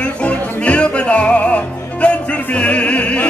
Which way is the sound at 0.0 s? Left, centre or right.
Left.